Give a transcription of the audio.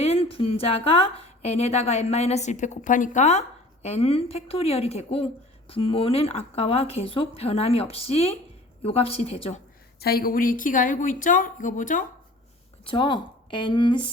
분자가 n에다가 n-1팩 곱하니까 n 팩토리얼이 되고 분모는 아까와 계속 변함이 없이 요 값이 되죠. 자, 이거 우리 익히가 알고 있죠? 이거 뭐죠? 그쵸? n.